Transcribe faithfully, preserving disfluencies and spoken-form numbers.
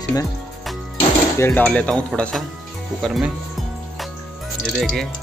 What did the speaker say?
इसमें तेल डाल लेता हूँ थोड़ा सा कुकर में। ये देखिए।